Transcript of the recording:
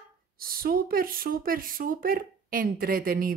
Súper, súper, súper entretenido.